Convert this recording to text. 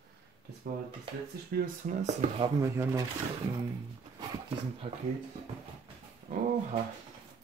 Das war das letzte Spiel, was drin ist. Dann haben wir hier noch in diesem Paket. Oha.